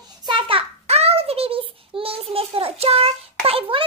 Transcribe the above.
So I've got all of the babies' names in this little jar, but if one of